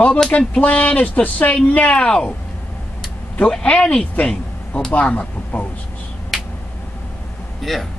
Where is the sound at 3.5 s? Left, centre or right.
Centre.